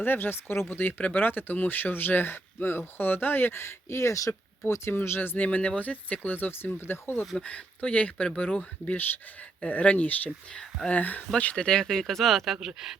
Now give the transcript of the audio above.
Але вже скоро буду їх прибирати, тому що вже холодає, і щоб потім вже з ними не возитися, коли зовсім буде холодно, то я їх приберу більш раніше. Бачите, як я і казала, також.